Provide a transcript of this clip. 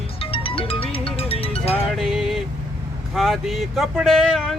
हिरवी हिरवी झाडे, खादी कपडे.